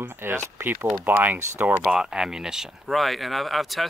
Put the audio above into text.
Is people buying store-bought ammunition. Right, and I've tested.